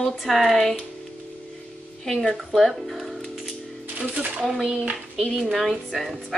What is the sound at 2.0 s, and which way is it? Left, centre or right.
A woman's voice, centre.